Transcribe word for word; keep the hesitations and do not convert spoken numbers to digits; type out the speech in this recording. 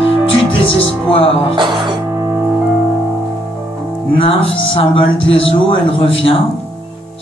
Du désespoir. Nymphe, symbole des eaux, elle revient.